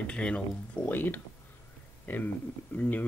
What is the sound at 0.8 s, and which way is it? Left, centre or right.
Speech, left.